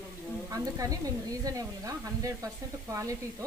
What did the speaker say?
అందుకని మేము రీజనబుల్గా 100% క్వాలిటీతో.